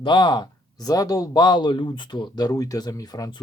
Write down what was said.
Да, задолбало людство, даруйте за мій французький.